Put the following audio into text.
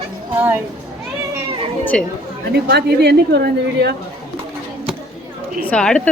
Hi. சரி. அன்னைக்கு பார்த்து இது என்னைக்கு வரும் இந்த வீடியோ? ஸோ அடுத்த.